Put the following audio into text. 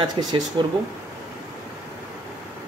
আজকে শেষ করব।